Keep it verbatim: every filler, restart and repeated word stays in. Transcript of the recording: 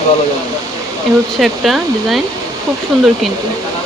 এ হচ্ছে একটা ডিজাইন, খুব সুন্দর কিন্তু।